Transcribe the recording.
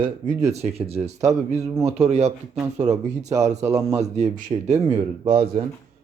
Video çekeceğiz. Tabi biz bu motoru yaptıktan sonra bu hiç arızalanmaz diye bir şey demiyoruz. Bazen